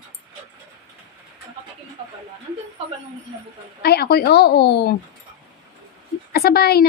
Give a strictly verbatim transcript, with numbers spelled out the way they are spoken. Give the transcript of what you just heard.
Nakatikim ka pala. Nandun ka ba nung inabutan ka? Ay, ako'y oo. Ah, sa bahay.